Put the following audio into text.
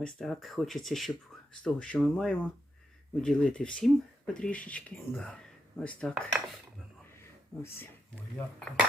Ось так. Хочеться, щоб з того, що ми маємо, уділити всім потрішечки. Да. Ось так. Ось. Вояка.